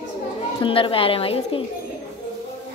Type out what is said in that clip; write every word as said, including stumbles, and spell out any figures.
सुंदर पैर है भाई उसके।